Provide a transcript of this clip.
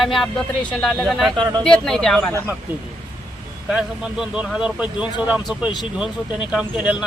आम्ही अपघात रेशन आलं का नाही, देत नाही ते आम्हाला. मागते ते. काय संबंध? 2-2 हजार रुपये देऊन सुद्धा, आमचं पैसे घेऊन सुद्धा त्यांनी काम केलेलं नाही.